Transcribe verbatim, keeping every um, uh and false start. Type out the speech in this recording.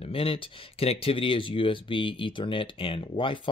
In a minute. Connectivity is U S B, Ethernet, and Wi-Fi.